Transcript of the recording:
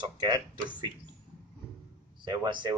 Socket to fix. Saya buat.